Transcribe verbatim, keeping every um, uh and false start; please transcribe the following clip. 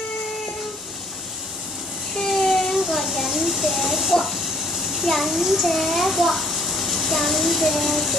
穿過忍者國，忍者國，忍者。